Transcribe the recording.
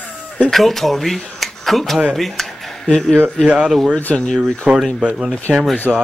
Cool, Toby. Cool, Toby. You're out of words and you're recording, but when the camera's off.